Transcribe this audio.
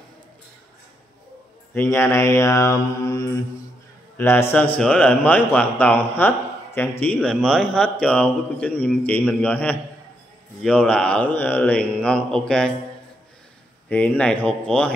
Thì nhà này là sơn sửa lại mới hoàn toàn hết, trang trí lại mới hết cho quý cô chú anh chị mình rồi ha. Vô là ở liền ngon ok. Thì cái này thuộc của.